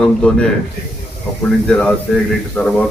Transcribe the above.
తోనే అప్పటి నుంచి రాజశేఖర రెడ్డి తర్వాత.